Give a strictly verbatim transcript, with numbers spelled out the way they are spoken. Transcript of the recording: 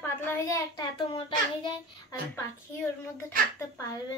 পাতলা হয়ে যায়, একটা এত মোটা হয়ে যায়, আর পাখি ওর মধ্যে থাকতে পারবে।